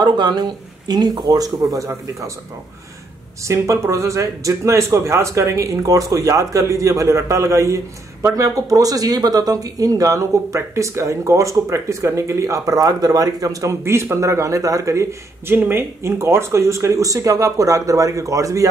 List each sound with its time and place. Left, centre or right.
0.0 s speech: right
3.4 s speech: right
15.5 s speech: right